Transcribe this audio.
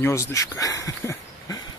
Гнездышко.